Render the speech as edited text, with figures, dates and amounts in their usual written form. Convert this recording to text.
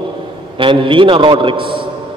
and Leena Rodrigues.